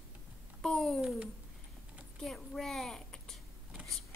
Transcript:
Boom. Get wrecked.